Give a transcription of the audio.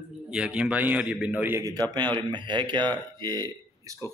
ये हकीम भाई हैं और ये बिनौरिया के कप हैं और इनमें है क्या, ये इसको।